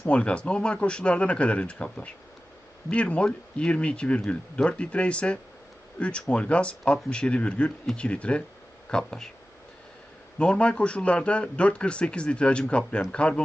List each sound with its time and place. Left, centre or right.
0.1 s speech: centre
10.3 s speech: centre